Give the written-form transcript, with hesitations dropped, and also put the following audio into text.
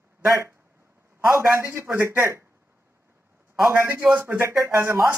That how Gandhiji was projected as a mass.